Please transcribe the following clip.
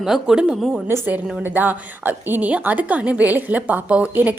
நம்ம குடும்பமும் ஒன்று சேரணும்னு தான். இனி அதுக்கான வேலைகளை பார்ப்போம். எனக்கு.